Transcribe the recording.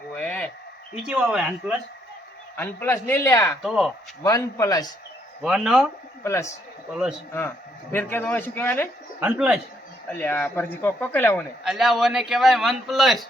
ઓએ. ઈ કેવો આવે અનપ્લસ? અનપ્લસ નહીં લ્યા. તો? One plus. One plus. Plus. હા, ફેર કે તો શું કહેવાય ને? અનપ્લસ. અલ્યા, પરજી કોક કોક લેવો ને. અલ્યા, ઓને કહેવાય વન પ્લસ.